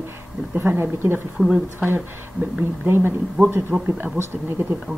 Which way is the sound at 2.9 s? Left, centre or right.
Right.